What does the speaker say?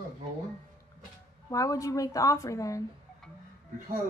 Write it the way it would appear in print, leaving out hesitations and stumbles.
Why would you make the offer then? Because.